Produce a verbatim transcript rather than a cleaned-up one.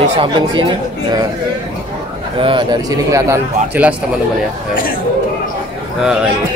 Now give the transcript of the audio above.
Di samping sini. Nah, nah dari sini kelihatan jelas teman-teman ya. Nah, nah ini.